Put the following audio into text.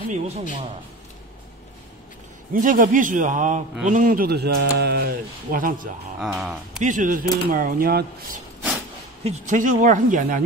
没有什么。你这个必须哈，不能就是说往上折哈。必须是就是什么？你看，这个玩意儿很简单。